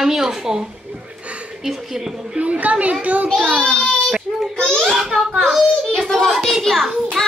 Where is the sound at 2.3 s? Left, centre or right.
Right.